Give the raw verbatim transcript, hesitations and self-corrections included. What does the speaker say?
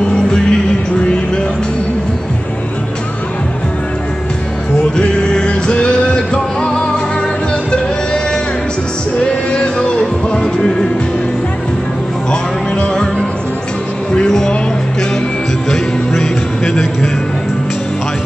Only dreaming. For there's a garden, there's a sad old padre. Arm in arm, we walk at the daybreak, and again. I.